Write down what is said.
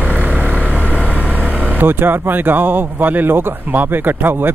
तो 4-5 गांव वाले लोग वहाँ पे इकट्ठा हुए।